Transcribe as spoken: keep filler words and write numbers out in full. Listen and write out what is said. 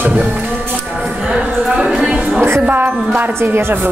Siebie? Chyba bardziej wierzę w ludzi.